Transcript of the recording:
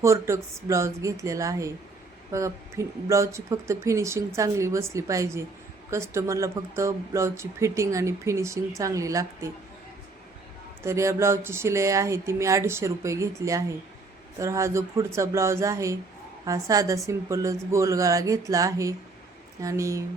Four Tux blouse घेतलेला आहे. बघा, ब्लाऊजची फक्त फिनिशिंग चांगली बसली पाहिजे. कस्टमरला फक्त ब्लाऊजची फिटिंग आणि फिनिशिंग चांगली लागते. तर या ब्लाऊजची शिलाई आहे ती मी 250 रुपये घेतली आहे. तर हा जो पुढचा ब्लाऊज आहे हा साधा सिंपलच गोल गळा घेतला आहे आणि.